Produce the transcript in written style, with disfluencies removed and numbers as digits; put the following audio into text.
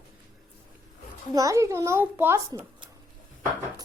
Значить, вона опасна.